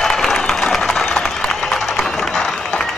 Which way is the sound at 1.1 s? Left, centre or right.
Centre.